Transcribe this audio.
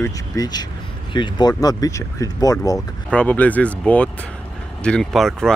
Huge beach, huge board, not beach, huge boardwalk. Probably this boat didn't park right.